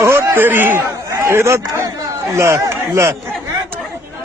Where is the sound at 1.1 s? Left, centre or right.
Right.